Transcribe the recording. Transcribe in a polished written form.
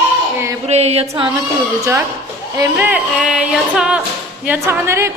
Buraya yatağına kurulacak. Emre, yatağı nereye?